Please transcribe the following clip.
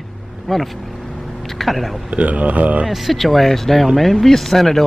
Run a, cut it out. Man, sit your ass down, man. Be a senator.